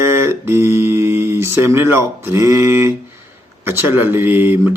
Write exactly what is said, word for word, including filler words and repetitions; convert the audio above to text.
ဒီဆယ်မိနစ်လောက်သတင်းအချက်လက်လေးတွေမ